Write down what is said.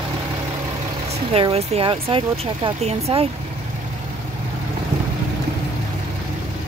So there was the outside. We'll check out the inside.